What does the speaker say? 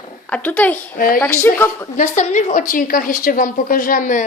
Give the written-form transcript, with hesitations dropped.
A tutaj tak szybko. W następnych odcinkach jeszcze wam pokażemy.